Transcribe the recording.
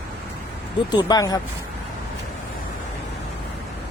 ดูตูดบ้างครับ